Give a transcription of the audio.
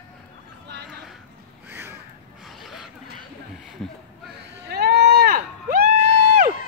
Yeah! Woo!